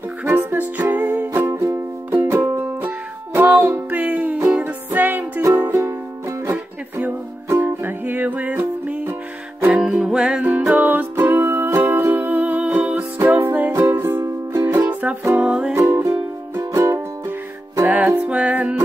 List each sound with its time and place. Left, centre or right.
0.2 s music: right
9.7 s music: centre
10.7 s music: right
13.4 s music: right
14.9 s music: right
15.7 s music: right
17.8 s music: centre